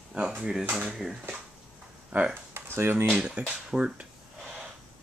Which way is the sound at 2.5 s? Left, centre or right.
Right.